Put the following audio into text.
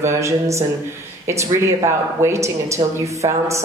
Versions, and it's really about waiting until you've found.